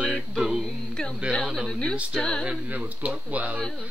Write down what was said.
Boom, come down on the new style, and you know it's buck wild.